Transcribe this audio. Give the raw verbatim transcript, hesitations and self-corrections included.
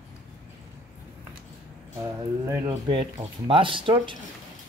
A little bit of mustard.